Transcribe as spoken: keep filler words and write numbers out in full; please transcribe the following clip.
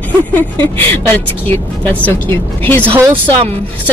But it's cute. That's so cute. He's wholesome.